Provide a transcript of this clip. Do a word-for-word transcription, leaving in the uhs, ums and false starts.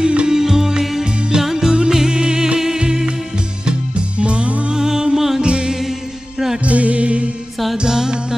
නොවේ ලඳුනේ මා මගේ රටේ සදා.